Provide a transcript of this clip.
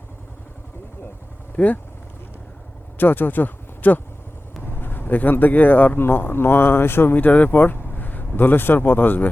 ঠিক আছে, চ চ চ চ। এখান থেকে আর 900 মিটারের পর ধলেশ্বর পথ আসবে।